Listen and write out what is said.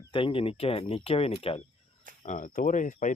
தேங்கி நிற்கவே நிற்காது. துவரை பயிர்.